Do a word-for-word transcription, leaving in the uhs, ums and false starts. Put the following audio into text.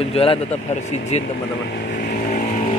Jualan tetap harus izin teman-teman.